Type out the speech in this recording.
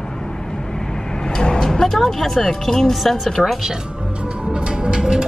My dog has a keen sense of direction.